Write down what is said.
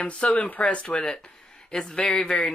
I'm so impressed with it. It's very, very